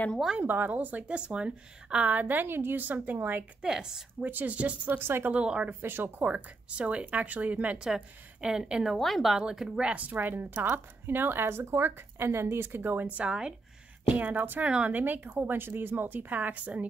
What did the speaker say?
And wine bottles like this one, then you'd use something like this, which is just looks like a little artificial cork. So it actually is meant to, and in the wine bottle, it could rest right in the top, you know, as the cork, and then these could go inside. And I'll turn it on. They make a whole bunch of these multi-packs, and you